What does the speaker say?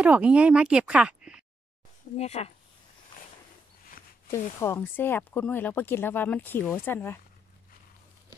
ดอกง่ายๆ มาเก็บค่ะ เนี่ยค่ะ เจอของแซ่บ คุณนุ้ยเราไปกินแล้วว่ามันขิวสั่นวะ